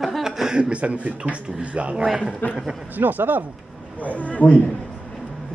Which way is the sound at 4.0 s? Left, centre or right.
Left.